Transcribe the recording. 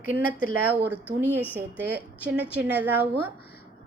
கிண்ணத்தில் ஒரு துணியை சேர்த்து சின்ன சின்னதாகவும்.